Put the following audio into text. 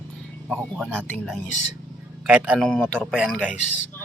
Makukuha nating langis. Kahit anong motor pa yan guys.